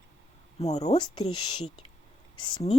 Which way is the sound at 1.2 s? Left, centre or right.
Left.